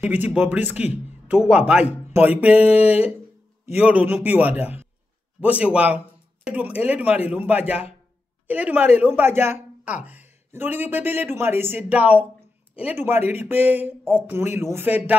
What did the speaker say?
Níbi tí Bobrisky tó wà báyìí, mọ̀ yí pé yóò ronú pìwàdà bó ṣe wà. Elédùmarè ló ń bàjá, Elédùmarè ló ń bàjá. Nítorí wípé bí Elédùmarè ṣe dá ọ, Elédùmarè rí i pé ọkùnrin ló ń fẹ́ dá.